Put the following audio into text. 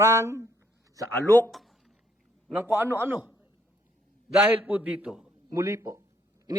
Sa alok, ng kung ano-ano. Dahil po dito, muli po,